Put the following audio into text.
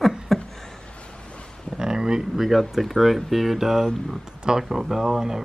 And we got the great view, Dad, with the Taco Bell and